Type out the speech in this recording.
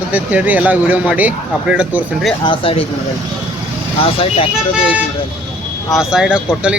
ಅಂತ ಹೇಳ್ರಿ. ಎಲ್ಲ ವಿಡಿಯೋ ಮಾಡಿ ಅಪ್ಡೇಟ್ ತೋರಿಸ್ತೀನಿ ರೀ. ಆ ಸೈಡ್ ಐತಿ ನೋಡ್ರಿ ಅಲ್ಲಿ. ಆ ಸೈಡ್ ಟ್ರ್ಯಾಕ್ಟರ್ ಐತಿ ನೋಡ್ರಿ ಅಲ್ಲಿ. ಆ ಸೈಡ್ ಕೊಟ್ಟಲಿ.